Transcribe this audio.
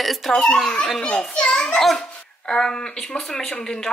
Ist draußen im Innenhof. Und ich musste mich um den